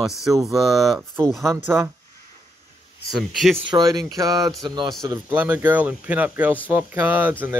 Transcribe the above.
Nice silver full hunter. Some Kiss trading cards, some nice sort of Glamour Girl and Pin-Up Girl swap cards, and